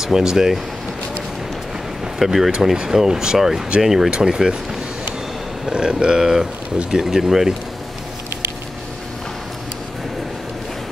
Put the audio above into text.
It's Wednesday, February 20, oh, sorry, January 25th. And I was getting ready.